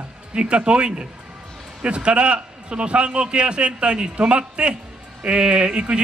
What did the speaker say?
実家遠いんです。ですからその産後ケアセンターに泊まって、育児。